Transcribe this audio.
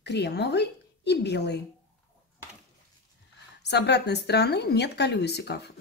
Кремовый и белый. С обратной стороны нет колесиков.